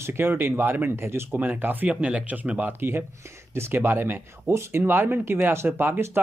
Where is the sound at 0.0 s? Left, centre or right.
Right.